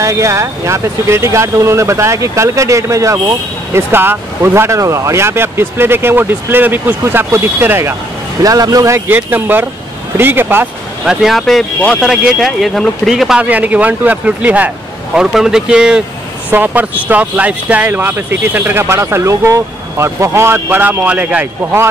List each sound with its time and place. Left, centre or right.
0.0 s speech: right
3.3 s speech: right
8.4 s speech: right
9.0 s speech: right
11.1 s speech: centre
11.8 s speech: centre
12.1 s speech: centre
13.4 s speech: centre
15.1 s speech: centre
16.4 s speech: right